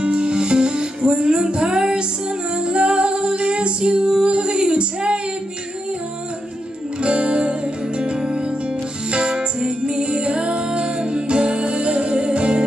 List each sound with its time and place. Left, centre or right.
0.0 s music: right
7.0 s music: right